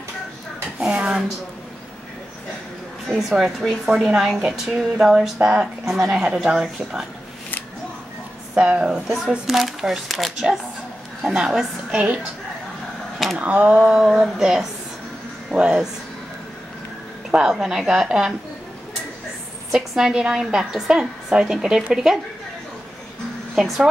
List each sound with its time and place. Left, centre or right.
0.7 s dishes: centre
3.1 s a woman's voice: centre
8.5 s a woman's voice: centre
9.5 s a woman's voice: centre
13.4 s speech: right
13.8 s a woman's voice: centre
17.3 s a woman's voice: centre
19.7 s a woman's voice: centre
23.5 s a woman's voice: centre